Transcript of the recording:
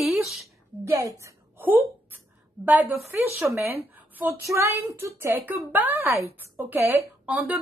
Fish get hooked by the fisherman for trying to take a bite, okay, on the